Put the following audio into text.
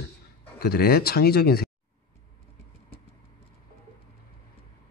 그들의 창의적인.